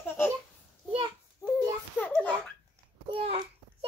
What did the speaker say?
Yeah.